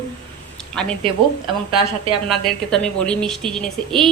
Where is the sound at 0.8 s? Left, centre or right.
Centre.